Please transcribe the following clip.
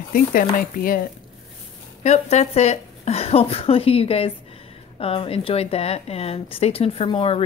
I think that might be it. Yep, that's it. Hopefully you guys enjoyed that, and stay tuned for more.